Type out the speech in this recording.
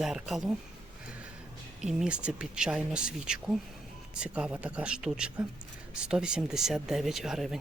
Дзеркало і місце під чайну свічку. Цікава така штучка. 189 гривень.